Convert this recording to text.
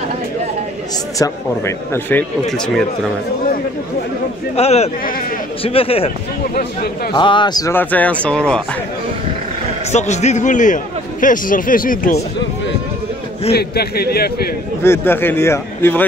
46، 2300 درهم. أهلا، شي بخير. شجرة تاعي نصوروها. سوق جديد قول لي فيه شجر، فيه شوية ضوء، فيه الداخلية، فيه الداخلية اللي بغى.